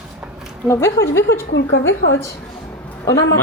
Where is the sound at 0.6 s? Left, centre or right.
Left.